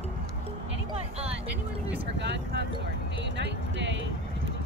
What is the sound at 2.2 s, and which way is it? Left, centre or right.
Speech, right.